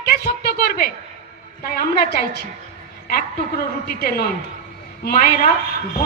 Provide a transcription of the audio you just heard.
কে শক্ত করবে? তাই আমরা চাইছি এক টুকরো রুটিতে নয়, মায়েরা।